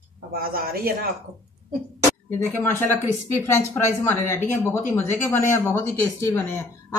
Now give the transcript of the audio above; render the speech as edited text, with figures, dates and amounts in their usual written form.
आवाज़ आ रही है ना आपको? ये देखिए माशाल्लाह crispy French fries हमारे रेडी हैं, बहुत ही मज़े के बने हैं, बहुत ही टेस्टी बने हैं।